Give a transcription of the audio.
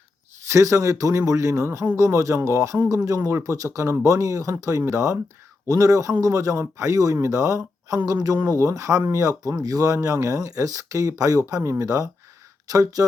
세상에 돈이 몰리는 황금어장과 황금 종목을 포착하는 머니헌터입니다. 오늘의 황금어장은 바이오입니다. 황금 종목은 한미약품, 유한양행, SK바이오팜입니다. 철저.